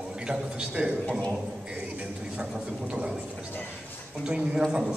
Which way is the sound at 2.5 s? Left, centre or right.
Centre.